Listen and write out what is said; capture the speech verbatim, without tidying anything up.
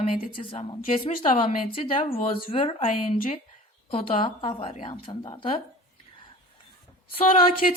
Edici zaman. Keçmiş davam edici də was, were, ing, o da A variantındadır. Sonra.